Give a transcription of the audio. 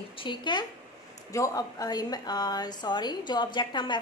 ठीक है, जो ऑब्जेक्ट हम।